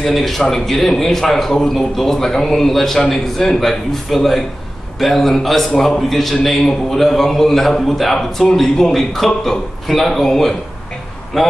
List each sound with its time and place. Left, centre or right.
0.0 s a man's voice: centre